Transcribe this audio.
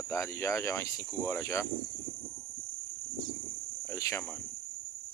Tarde já umas 5 horas já. Ele chamando.